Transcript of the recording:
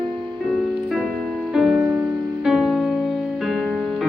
(no speech)